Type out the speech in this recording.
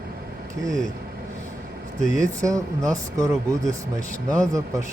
Окей. Здається, у нас скоро буде смачна запашна.